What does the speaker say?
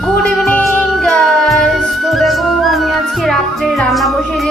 Good evening guys. তো দেখো, আমি আজকে রাত্রে রান্না বসিয়ে।